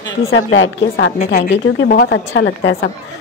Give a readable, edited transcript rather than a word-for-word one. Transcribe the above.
कि सब बैठ के साथ में खाएंगे, क्योंकि बहुत अच्छा लगता है सब।